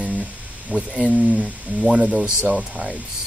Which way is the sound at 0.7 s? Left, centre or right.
Right.